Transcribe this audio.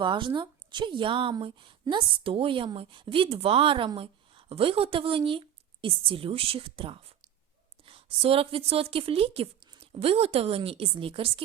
Переважно чаями, настоями, відварами, виготовлені із цілющих трав. 40% ліків виготовлені із лікарських.